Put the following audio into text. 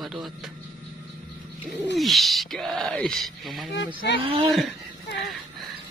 Badot. Wih, guys. Lumayan besar.